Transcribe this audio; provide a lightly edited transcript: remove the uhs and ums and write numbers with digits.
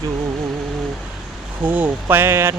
อยู่ คู่แฟน